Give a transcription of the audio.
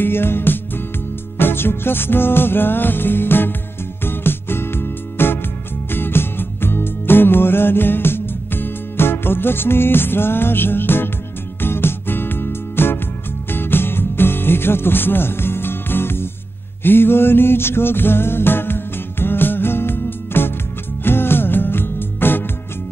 Pijan, pa ću kasno vrati. Umoran je od noćnih straža i kratkog sna i vojničkog dana.